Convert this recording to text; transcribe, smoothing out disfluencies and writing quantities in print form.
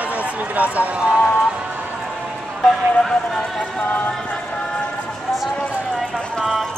お進みください。